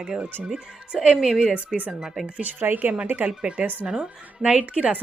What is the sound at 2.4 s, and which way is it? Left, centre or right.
Speech, right.